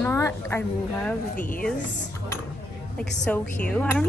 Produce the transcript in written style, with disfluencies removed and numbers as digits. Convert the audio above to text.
Not, I love these. Like so cute. I don't